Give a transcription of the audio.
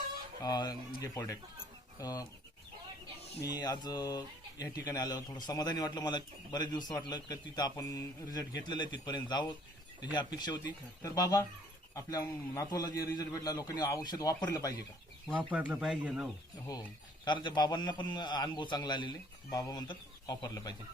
जे product. मी आज या ठिकाणी आलो, थोडं समाधानी वाटलं मला. बरेच दिवस वाटलं की तिथं आपण रिझल्ट घेतलेला आहे, तिथपर्यंत जावं ही अपेक्षा होती. तर बाबा, आपल्या नातवाला जे रिझल्ट भेटला, लोकांनी औषध वापरलं पाहिजे का? वापरलं पाहिजे ना हो. हो, कारण त्या बाबांना पण अनुभव चांगला आलेले. बाबा म्हणतात वापरलं पाहिजे.